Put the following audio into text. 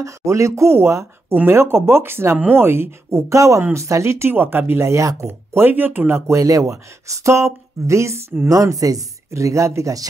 Ulikuwa umewekwa box na Moi ukawa msaliti wa kabila yako. Kwa hivyo tunakuelewa. Stop this nonsense, Rigathi Gachagua.